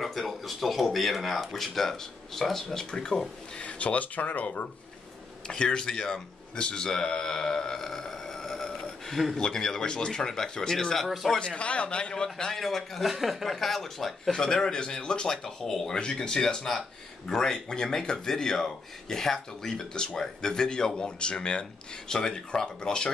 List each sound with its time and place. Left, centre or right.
0.0 s speech: centre
3.5 s speech: left
5.5 s speech: centre
9.1 s speech: centre
9.4 s speech: centre
11.0 s speech: centre
11.3 s a man's voice: left
12.5 s speech: centre
14.3 s a man's voice: centre
15.3 s speech: centre